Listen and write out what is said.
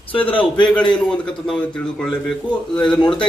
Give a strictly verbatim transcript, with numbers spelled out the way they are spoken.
So ಇದರ ಉಪಯೋಗಗಳೇನು ಅಂತಕ್ಕಂಥದ್ದು ನಾವು ತಿಳಿದುಕೊಳ್ಳಲೇಬೇಕು. ಇದು ನೋಡ್ತಾ.